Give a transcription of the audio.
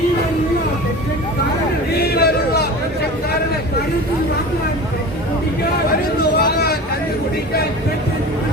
ജീവനുള്ള പെൻഷൻകാരന് മരുന്ന് വാങ്ങാൻ, കഞ്ഞി കുടിക്കാൻ.